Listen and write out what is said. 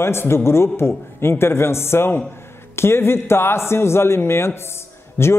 Do grupo intervenção que evitassem os alimentos de